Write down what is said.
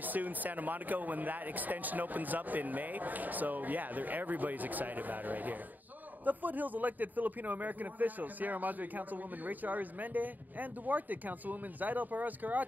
Soon Santa Monica when that extension opens up in May. So yeah, everybody's excited about it right here. The Foothills elected Filipino-American officials, Sierra Madre Councilwoman Rachel Arizmendi and Duarte Councilwoman Zaidel Perez.